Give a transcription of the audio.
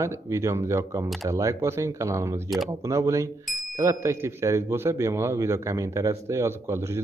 Videomiz yoqqan bo'lsa, like bosing, kanalimizga obuna bo'ling. Talab takliflaringiz bo'lsa, bemalol video kommentariyasida yozib qoldirishingiz.